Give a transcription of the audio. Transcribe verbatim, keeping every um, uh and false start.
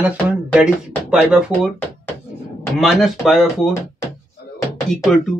Minus one, that is pi by four minus pi by four equal to.